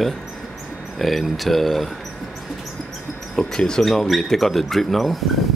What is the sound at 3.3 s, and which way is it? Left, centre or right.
Speech, centre.